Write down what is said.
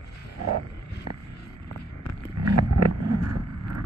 (no speech)